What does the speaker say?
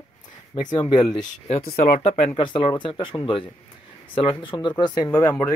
Maximum 42। এটা হচ্ছে সালোয়ারটা, প্যান কার্ড সালোয়ার পাচ্ছেন একটা সুন্দর, এই যে সালোয়ার কিন্তু সুন্দর করে সেমভাবে এমব্রয়ডারি।